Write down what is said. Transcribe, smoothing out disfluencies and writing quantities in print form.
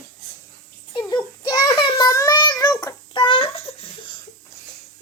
दुखते आहे मम्मी, दुखतं.